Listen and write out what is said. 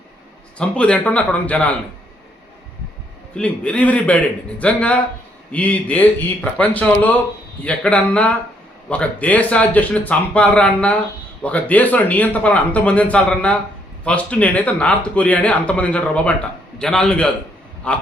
చంపుకు తింటున్న అక్కడ ఉన్న జనాల్ని. Feeling very very bad అండి. నిజంగా ఈ ప్రపంచంలో ఎక్కడన్నా ఒక దేశాధ్యక్షుని చంపాలరా అన్నా, ఒక దేశంలో నియంత పాలన అంతమొందించాలన్నా ఫస్ట్ నేనైతే నార్త్ కొరియానే అంతమొందించండి బాబు అంట, జనాల్ని కాదు. ఆ.